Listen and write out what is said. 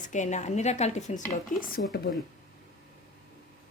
అయినా అన్ని రకాల టిఫిన్స్లోకి సూటబుల్.